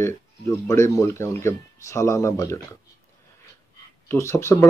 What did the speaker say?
जो बड़े मुल्क हैं उनके सालाना बजट का। तो सबसे बड़ा।